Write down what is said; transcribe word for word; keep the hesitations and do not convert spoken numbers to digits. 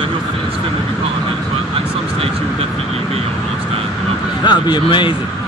He'll, his film will be part of it, but at some stage he will definitely be on our stand. That would be amazing.